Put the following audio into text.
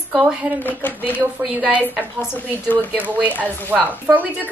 Go ahead and make a video for you guys and possibly do a giveaway as well. Before we do